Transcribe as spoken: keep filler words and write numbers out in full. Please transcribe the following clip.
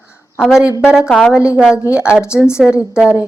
ಅವರಿಬ್ಬರ ಕಾವಲಿಗಾಗಿ ಅರ್ಜುನ್ ಸರ್ ಇದ್ದಾರೆ.